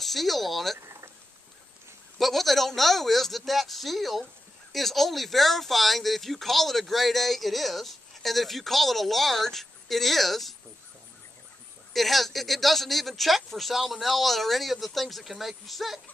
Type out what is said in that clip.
Seal on it. But what they don't know is that that seal is only verifying that if you call it a grade A, it is, and that if you call it a large, it is. It doesn't even check for salmonella or any of the things that can make you sick.